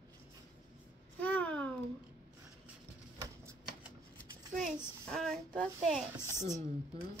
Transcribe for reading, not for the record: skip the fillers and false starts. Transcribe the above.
Wow. Friends are the best.